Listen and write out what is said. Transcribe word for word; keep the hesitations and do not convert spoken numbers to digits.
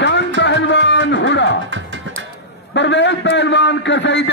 चांद पहलवान हुडा, परवेज पहलवान कसई।